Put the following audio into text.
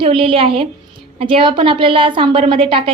ठेवलेली आहे. जेव्हा पण आपल्याला सांबारमध्ये टाकायचं.